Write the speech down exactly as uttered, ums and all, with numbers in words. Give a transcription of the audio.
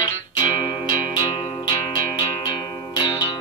(no speech)